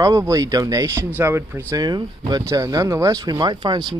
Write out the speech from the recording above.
Probably donations, I would presume. But nonetheless, we might find some